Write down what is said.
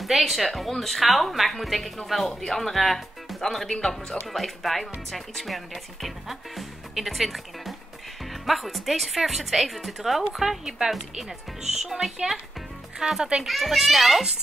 Deze ronde schaal, maar ik moet denk ik nog wel die andere, het andere dienblad moet ook nog wel even bij, want het zijn iets meer dan 13 kinderen. In de 20 kinderen. Maar goed, deze verf zetten we even te drogen. Hier buiten in het zonnetje gaat dat denk ik toch het snelst.